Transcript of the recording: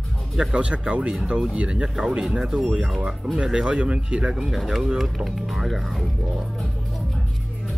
1979年到2019年咧都會有啊。咁你可以咁樣揭咧，咁其實有咗動畫嘅效果。